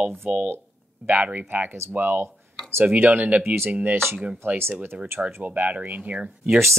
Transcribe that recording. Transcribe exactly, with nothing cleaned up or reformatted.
volt battery pack as well. So if you don't end up using this, you can replace it with a rechargeable battery in here. Your